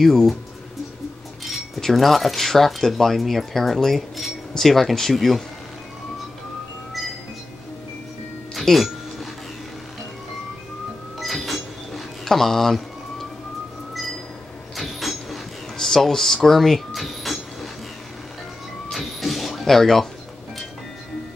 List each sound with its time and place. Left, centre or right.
0.0 s speech: centre
1.8 s speech: centre
8.5 s music: centre
11.1 s a sound: centre
14.8 s vehicle: centre
15.8 s speech: centre
16.4 s a sound: centre
18.9 s vehicle: centre